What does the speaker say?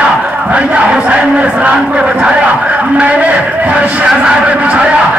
भैया हुसैन ने इस्लाम को बचाया, मैंने फर्श अज़ा पे बिछाया।